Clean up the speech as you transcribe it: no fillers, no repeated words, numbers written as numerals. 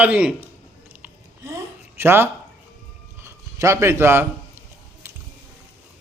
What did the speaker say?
आणि चहा, चहा प्यायचा.